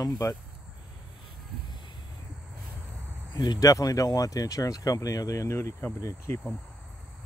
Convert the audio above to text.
But you definitely don't want the insurance company or the annuity company to keep them.